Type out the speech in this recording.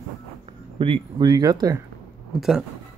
What do you got there? What's that?